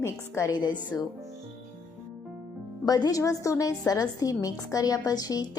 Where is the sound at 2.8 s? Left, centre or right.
Left.